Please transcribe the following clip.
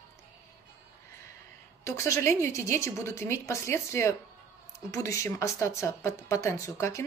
То, к сожалению, эти дети будут иметь последствия в будущем остаться потенцию как и.